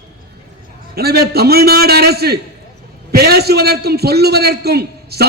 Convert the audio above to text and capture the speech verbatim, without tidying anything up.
எனவே தமிழ்நாடு அரசு பேசுவதற்கும் சொல்லுவதற்கும்.